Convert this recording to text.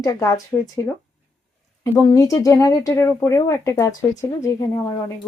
গাছ হয়েছিল এবং নিচে জেনারেটরের উপরেও একটা গাছ হয়েছিল, যেখানে আমার অনেক।